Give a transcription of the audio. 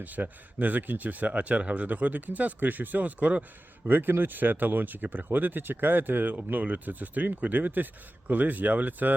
Ще не закінчився, а черга вже доходить до кінця, скоріше всього, скоро викинуть ще талончики. Приходите, чекаєте, обновлюєте цю сторінку і дивитесь, коли з'являться.